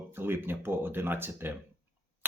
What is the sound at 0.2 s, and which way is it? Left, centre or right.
Speech, right.